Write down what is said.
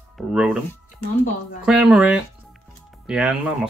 Rotom. Come on, ball guy. Cramorant. Yanma.